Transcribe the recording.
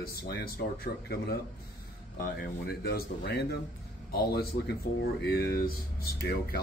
This Landstar truck coming up, and when it does the random, all it's looking for is scale.